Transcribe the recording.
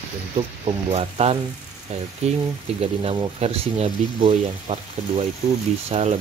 Untuk pembuatan King 3 dinamo versinya Big Boy yang part kedua itu bisa